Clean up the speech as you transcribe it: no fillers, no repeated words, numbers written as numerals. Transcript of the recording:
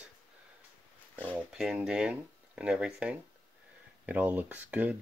They're all pinned in and everything. It all looks good.